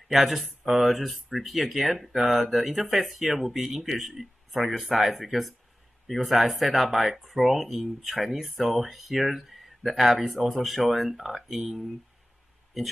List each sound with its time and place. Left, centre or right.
0.1 s speech: centre